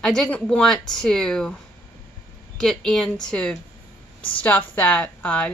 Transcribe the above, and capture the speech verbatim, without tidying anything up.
I didn't want to get into stuff that I